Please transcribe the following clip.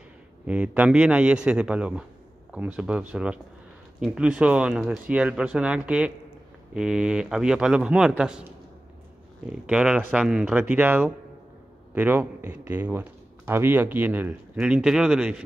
También hay heces de paloma, como se puede observar. Incluso nos decía el personal que había palomas muertas, que ahora las han retirado, pero bueno, había aquí en el interior del edificio.